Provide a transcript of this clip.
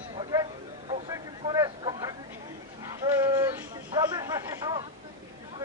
Ok? Pour ceux qui me connaissent, comme je dis, jamais je me suis plaint.